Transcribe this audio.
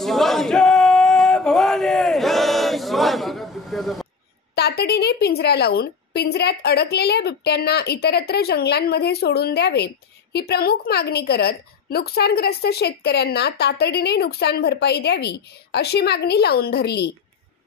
जय भवानी. तातडीने पिंजरा लावून पिंजऱ्यात अडकलेल्या बिबट्यांना इतरत्र जंगलांमध्ये सोडून द्यावे ही प्रमुख मागणी करत नुकसानग्रस्त शेतकऱ्यांना तातडीने नुकसान भरपाई द्यावी अशी मागणी लावून धरली.